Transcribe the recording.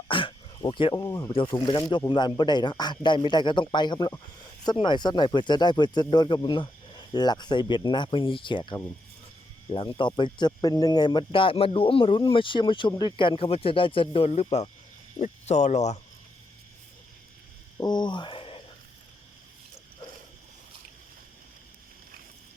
โอเค โอ้ย เจ้าถุงไปนำโย ผมด่านบ่ได้นะ อ่ะ ได้ไม่ได้ก็ต้องไปครับเนาะ สักหน่อย สักหน่อย เผื่อจะได้ เผื่อจะโดนครับผมเนาะ หลักใส่เบ็ดนะ พ่อใหญ่แขกครับผม หลังต่อไปจะเป็นยังไง มาได้ มาดู มาลุ้น มาเชียร์ มาชมด้วยกันครับ ว่าจะได้จะโดนหรือเปล่า ไม่ซอรอ โอ้ย